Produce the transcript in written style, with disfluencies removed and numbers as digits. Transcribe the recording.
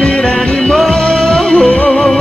Anymore.